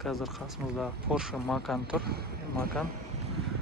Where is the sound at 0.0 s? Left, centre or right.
Centre.